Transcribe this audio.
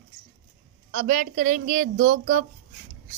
अब ऐड करेंगे 2 कप।